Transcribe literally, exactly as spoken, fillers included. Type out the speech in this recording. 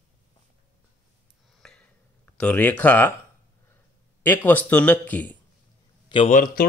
તો રેખા, એક વસ્તુ નક્કી કે વર્તુળ.